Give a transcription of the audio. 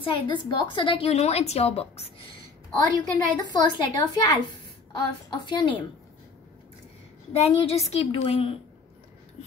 Inside this box so that you know it's your box. Or you can write the first letter of your name. Then you just keep doing.